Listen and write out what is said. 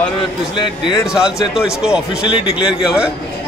और पिछले 1.5 साल से तो इसको ऑफिशियली डिक्लेयर किया हुआ है।